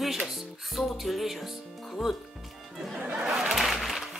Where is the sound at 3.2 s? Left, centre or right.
Centre.